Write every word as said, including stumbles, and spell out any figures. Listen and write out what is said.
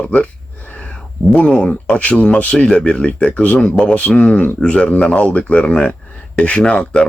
Bunun açılmasıyla birlikte kızın babasının üzerinden aldıklarını eşine aktar.